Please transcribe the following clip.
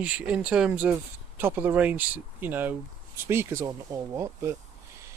In terms of top of the range, you know, speakers on or what, but.